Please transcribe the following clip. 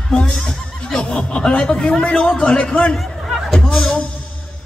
อะไรเมื่อกี้ไม่รู้ว่าเกิดอะไรขึ้น พ่อล้ม